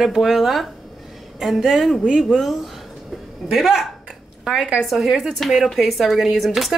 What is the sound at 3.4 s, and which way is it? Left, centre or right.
Speech, centre.